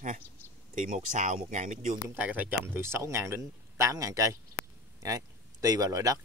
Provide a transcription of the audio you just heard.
Ha. Thì một sào 1.000 mét vuông chúng ta có thể trồng từ 6.000 đến 8.000 cây. Đấy, tùy vào loại đất.